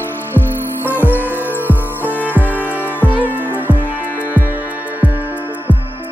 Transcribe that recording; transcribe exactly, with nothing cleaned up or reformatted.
(no speech)